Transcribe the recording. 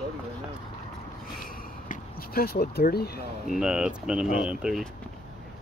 It's past what, 30? No, it's been a minute and 30.